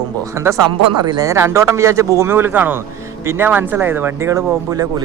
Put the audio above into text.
പോകുമ്പോൾ എന്താ സംഭവം എന്നറിയില്ല. ഞാൻ രണ്ടോട്ടം വിചാരിച്ച് ഭൂമി കുലുക്കാണോ, പിന്നെ മനസ്സിലായത് വണ്ടികൾ പോകുമ്പോൾ.